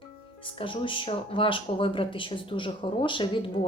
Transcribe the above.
Скажу, що важко вибрати щось дуже хороше від.